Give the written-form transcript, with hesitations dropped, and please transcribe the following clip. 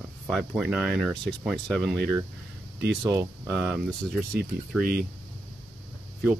5.9 or 6.7 liter diesel. This is your CP3 fuel.